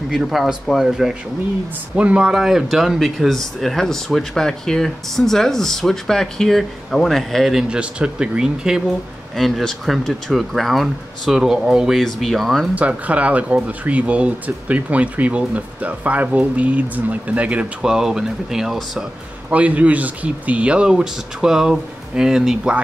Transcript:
Computer power supply or extra leads. One mod I have done, because it has a switch back here. Since it has a switch back here, I went ahead and just took the green cable and just crimped it to a ground so it'll always be on. So I've cut out like all the 3 volt, 3.3 volt and the 5 volt leads and like the negative 12 and everything else. So all you have to do is just keep the yellow, which is 12, and the black